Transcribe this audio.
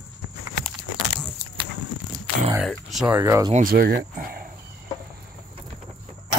All right, sorry guys, 1 second.